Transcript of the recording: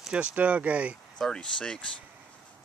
Just dug a 36.